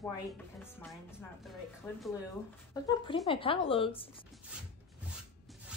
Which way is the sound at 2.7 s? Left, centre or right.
Centre.